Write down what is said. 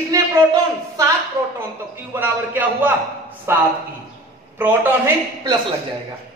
कितने proton? 7 proton, तो Q बराबर क्या हुआ? 7 E। Proton है, प्लस लग जाएगा।